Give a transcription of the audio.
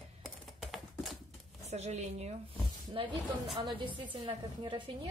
К сожалению. На вид оно действительно как не рафинированное.